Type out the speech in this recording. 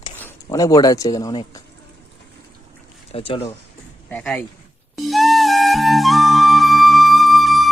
অনেক বোর্ড আছে এখানে, অনেক। তা চলো দেখাই।